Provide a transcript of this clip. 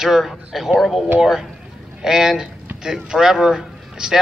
A horrible war and to forever establish.